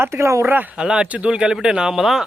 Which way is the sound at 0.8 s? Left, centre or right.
Centre.